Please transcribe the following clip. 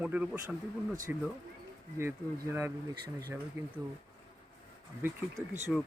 মোটের উপর শান্তিপূর্ণ ছিল, যেহেতু জেনারেল ইলেকশন হিসাবে, কিন্তু বিক্ষিপ্ত কিছু।